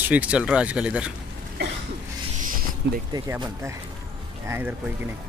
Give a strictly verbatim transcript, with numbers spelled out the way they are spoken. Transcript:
Fix चल रहा है आजकल इधर, देखते हैं क्या बनता है यहाँ इधर कोई कि नहीं।